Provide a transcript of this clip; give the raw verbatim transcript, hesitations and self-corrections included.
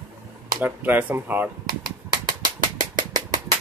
Let's try some hard.